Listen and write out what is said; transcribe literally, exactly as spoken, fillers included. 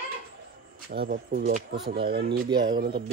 I hope आपको vlog पसंद आएगा, नहीं भी आएगा ना तब भी।